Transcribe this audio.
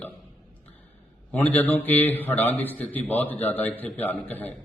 ہن جدوں کہ ہڑھاں دی ستھتی بہت زیادہ ایتھے بھیانک ہے۔